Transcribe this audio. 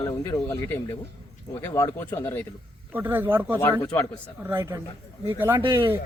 ఉంది, రోగాలు గిట్ట ఏం లేవు. ఓకే, వాడుకోవచ్చు అందరు రైతులు. తోటి రైతు వాడుకోవచ్చు. వాడుకోవచ్చు సార్. రైట్ అండి. మీకు ఎలాంటి